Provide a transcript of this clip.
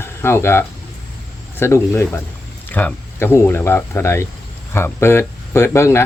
เฮาก็สะดุ้งเลยบัดนี้ ครับ ก็ฮู้แหละว่าเท่าใด ครับ เปิดเบิ่งนะ